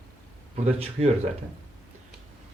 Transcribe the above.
Burada çıkıyor zaten.